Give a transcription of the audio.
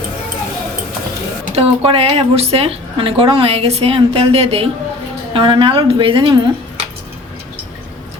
তো কড়াই হ্যাঁ পড়ছে, মানে গরম হয়ে গেছে, আমি তেল দিয়ে দেই। এখন আমি আলু ভেজে নিমু।